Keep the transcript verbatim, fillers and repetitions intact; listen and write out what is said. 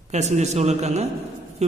Passengers எவ்வளோ இருக்காங்க?